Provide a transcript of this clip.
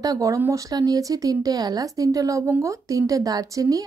গরম মশলা নিয়েছি 3টে এলাচ, 3টে লবঙ্গ, 3টে দারচিনি।